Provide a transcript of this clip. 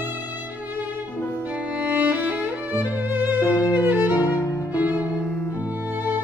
(no speech)